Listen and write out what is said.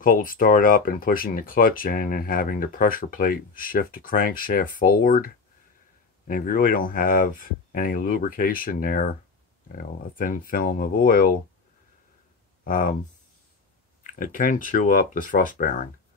Cold start up and pushing the clutch in and having the pressure plate shift the crankshaft forward. And if you really don't have any lubrication there, a thin film of oil, it can chew up the thrust bearing.